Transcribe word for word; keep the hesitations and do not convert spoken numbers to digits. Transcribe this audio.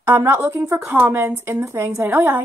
I'm not looking for comments in the thing saying, oh yeah,